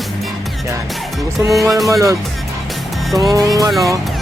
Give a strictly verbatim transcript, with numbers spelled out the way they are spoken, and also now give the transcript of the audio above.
Yan. Kung gusto mo mga lods, gusto mong ano,